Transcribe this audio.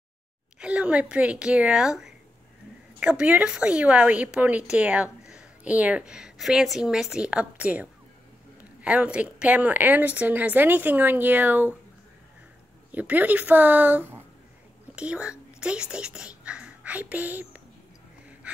Hello, my pretty girl. Look how beautiful you are with your ponytail and your fancy, messy updo. I don't think Pamela Anderson has anything on you. You're beautiful. Do you stay, stay, stay. Hi, babe.